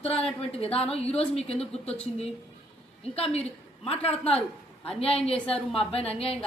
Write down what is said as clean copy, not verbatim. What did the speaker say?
గుర్తురానటువంటి విధానం ఈరోజు మీకు ఎందుకు గుర్తొచ్చింది? ఇంకా మీరు మాట్లాడుతున్నారు అన్యాయం చేశారు, మా అబ్బాయిని అన్యాయంగా.